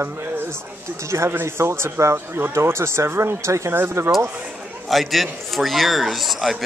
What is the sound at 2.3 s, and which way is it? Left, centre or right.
Speech, right.